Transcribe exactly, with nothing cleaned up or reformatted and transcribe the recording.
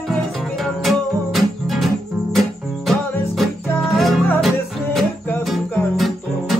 Esperando para escuchar más de cerca su canto.